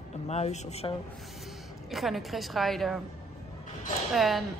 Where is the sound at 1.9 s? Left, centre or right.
Centre.